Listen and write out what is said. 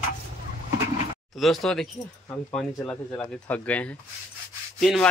तो दोस्तों देखिए अभी पानी चलाते चलाते थक गए हैं। 3 बार।